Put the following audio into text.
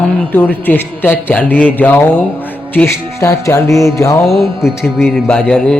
নিরন্তর চেষ্টা চালিয়ে যাও, চেষ্টা চালিয়ে যাও। পৃথিবীর বাজারে।